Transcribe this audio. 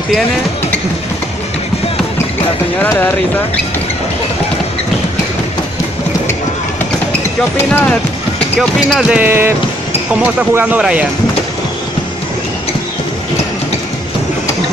Tiene. La señora le da risa. ¿Qué opinas de cómo está jugando Brian?